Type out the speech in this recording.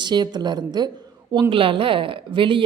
விஷயத்துலேருந்து உங்களால் வெளியே.